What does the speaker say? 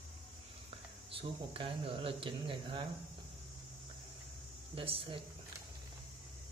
Xuống một cái nữa là chỉnh ngày tháng. That's it.